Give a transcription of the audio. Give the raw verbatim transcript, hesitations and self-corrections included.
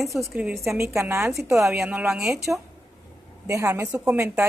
Suscribirse a mi canal si todavía no lo han hecho, dejarme su comentario.